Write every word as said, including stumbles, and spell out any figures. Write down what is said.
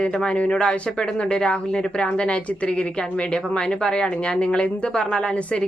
എന്നിട്ട് മനുവിനോട് ആവശ്യപ്പെടുന്നുണ്ട് രാഹുലിനെ ഒരു ഭ്രാന്തനായി ചിത്രീകരിക്കാൻ വേണ്ടി. അപ്പം മനു പറയാണ്, ഞാൻ നിങ്ങൾ എന്ത് പറഞ്ഞാലും അനുസരിക്കും.